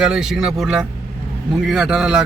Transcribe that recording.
आलोय शिंगणापूरला, मुंगी घाटाला.